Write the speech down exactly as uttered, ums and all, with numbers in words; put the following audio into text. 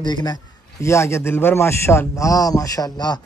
देखना है। ये आ गया दिलबर, माशाल्लाह माशाल्लाह।